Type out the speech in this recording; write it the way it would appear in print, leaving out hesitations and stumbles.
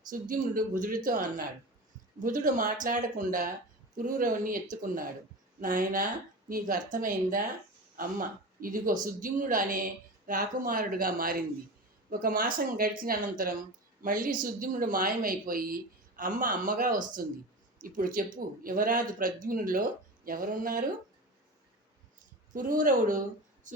సుద్యుమ్నుడు బుధుడితో అన్నాడు. బుధుడు మాట్లాడకుండా పురూరవుని ఎత్తుకున్నాడు. నాయనా, నీకు అర్థమైందా? అమ్మ ఇదిగో సుద్యుమ్నుడు అనే రాకుమారుడుగా మారింది. ఒక మాసం గడిచిన అనంతరం మళ్ళీ సుద్యుమ్నుడు మాయమైపోయి అమ్మ అమ్మగా వస్తుంది. ఇప్పుడు చెప్పు, యువరాజు ప్రద్యుమ్నుడిలో ఎవరున్నారు? పురూరవుడు.